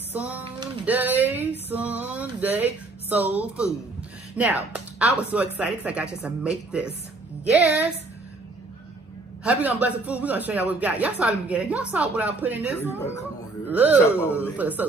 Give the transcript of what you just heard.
Sunday, Sunday soul food. Now, I was so excited because I got just to make this. Yes. Hubby gonna bless the food. We're gonna show y'all what we got. Y'all saw it in the beginning. Y'all saw what I put in this one. Come on here. Look, for the soul.